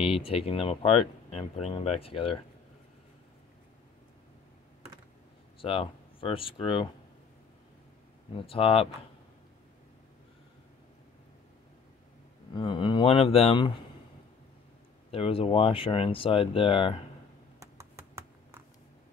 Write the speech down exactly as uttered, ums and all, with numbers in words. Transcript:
Taking them apart and putting them back together. So first screw on the top, and one of them there was a washer inside there.